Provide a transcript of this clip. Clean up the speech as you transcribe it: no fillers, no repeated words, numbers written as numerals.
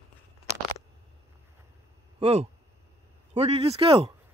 Whoa, where did it just go?